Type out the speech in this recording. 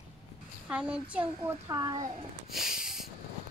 还没见过他哎。